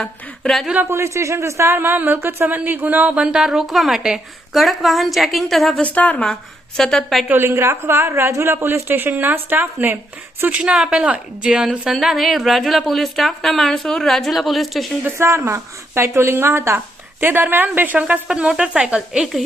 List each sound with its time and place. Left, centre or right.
0.0 s speech: centre
0.9 s a woman's voice: right
3.2 s a woman's voice: centre
5.8 s a woman's voice: centre
6.7 s a woman's voice: centre
7.3 s a woman's voice: right
10.4 s a woman's voice: centre
15.4 s a woman's voice: right
18.1 s a woman's voice: centre